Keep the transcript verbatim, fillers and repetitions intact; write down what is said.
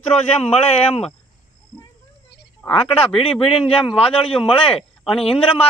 મિત્રો જેમ મળે એમ આંકડા ભીડી ભીડીને જેમ વાદળિયું મળે અને ઇન્દ્ર.